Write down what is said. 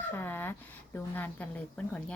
คะ ดูงานกันเลยเปิ้ลขออนุญาต